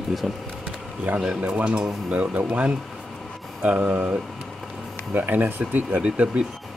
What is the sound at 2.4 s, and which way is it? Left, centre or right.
Speech, right.